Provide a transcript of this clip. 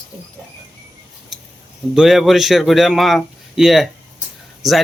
দইয়া পরিষ্কার করে মা ইয়ে।